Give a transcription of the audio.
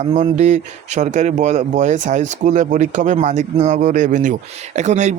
ধানমন্ডি সরকারি boys high স্কুলে পরীক্ষা হবে মানিকনগর এভিনিউ। এখন এই